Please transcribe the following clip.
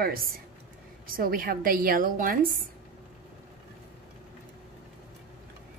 First, so we have the yellow ones.